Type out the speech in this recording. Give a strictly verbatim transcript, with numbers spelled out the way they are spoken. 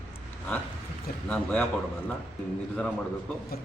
ಹಾಂ, ನಾನು ಭಯ ಪಡೋದಲ್ಲ, ನಿರ್ಧಾರ ಮಾಡಬೇಕು.